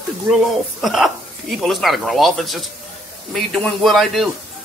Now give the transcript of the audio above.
The grill off. People, it's not a grill off. It's just me doing what I do.